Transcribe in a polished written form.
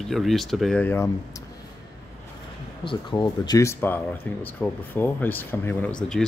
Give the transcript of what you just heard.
It used to be a, what was it called? The Juice Bar, I think it was called before. I used to come here when it was the Juice.